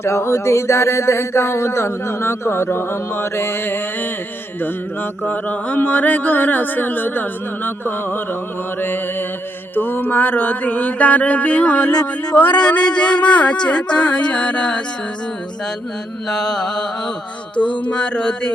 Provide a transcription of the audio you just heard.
দিদার দেখাও, ধন্য কর মরে, ধন্য কর মরে গো রাসূল, ধন্য কর মরে। তোমার দিদার বিহলে পরাণ যে মাছে তায়া রাসূলুল্লাহ, তোমার।